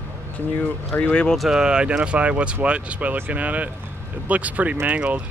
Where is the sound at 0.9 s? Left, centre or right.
Left.